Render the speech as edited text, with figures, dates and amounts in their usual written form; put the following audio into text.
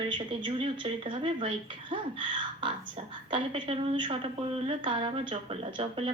সাথে জুড়ে উচ্চারিত হবে বৈক। হ্যাঁ, আচ্ছা, তাহলে পেট মধ্যে শটা পড়লো, তার আবার জফলা, জফলা।